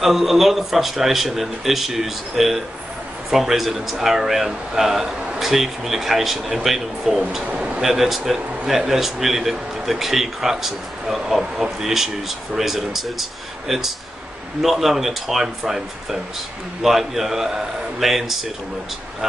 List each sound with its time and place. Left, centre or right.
0.0 s speech: centre
7.5 s a sound: centre
7.8 s speech: centre